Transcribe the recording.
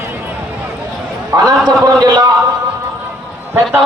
అనంతపురం జిల్లా పెద్ద.